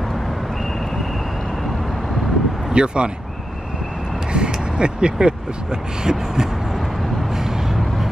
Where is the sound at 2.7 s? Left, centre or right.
Right.